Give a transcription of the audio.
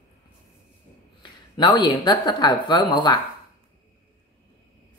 Nối diện tích thích hợp với mẫu vật.